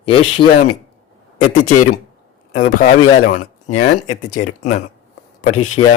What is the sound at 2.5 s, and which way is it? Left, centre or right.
Speech, left.